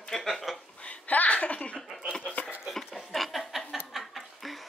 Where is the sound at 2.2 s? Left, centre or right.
Left.